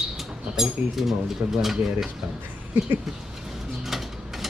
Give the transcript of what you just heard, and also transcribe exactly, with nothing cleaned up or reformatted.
Patay P C mo, hindi ka nag-respond.